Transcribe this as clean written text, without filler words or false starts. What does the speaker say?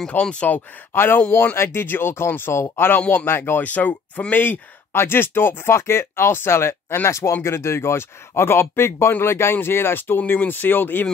Console. I don't want a digital console. I don't want that, guys. So for me, I just thought, fuck it, I'll sell it. And that's what I'm going to do, guys. I got a big bundle of games here that's still new and sealed, even